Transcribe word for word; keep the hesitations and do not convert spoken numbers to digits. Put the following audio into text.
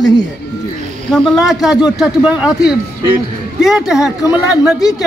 नहीं है। कमला का जो तटबंध अथी पेट है, कमला नदी के।